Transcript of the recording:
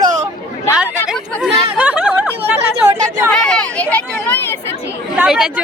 আর এটার জন্যই এসেছি। এটার।